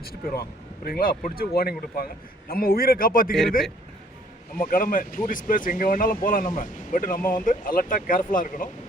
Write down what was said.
பிடிச்சிட்டு போயிடுவாங்க, புரியுங்களா? பிடிச்சி வார்னிங் கொடுப்பாங்க. நம்ம உயிரை காப்பாற்றிக்கிறது நம்ம கடமை. டூரிஸ்ட் பிளேஸ் எங்கே வேணாலும் போகலாம் நம்ம. பட் நம்ம வந்து அலர்ட்டாக கேர்ஃபுல்லாக இருக்கணும்.